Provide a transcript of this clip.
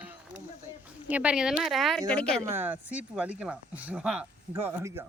இங்கே பாருங்க, இதெல்லாம் ரேர் கிடைக்காது. நம்ம சீப்பு வலிக்கலாம். வா, இங்க வலிக்கலாம்.